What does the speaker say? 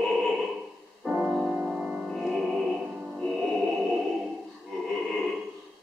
О, Боже.